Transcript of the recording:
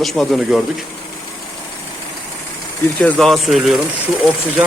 Çalışmadığını gördük. Bir kez daha söylüyorum. Şu oksijen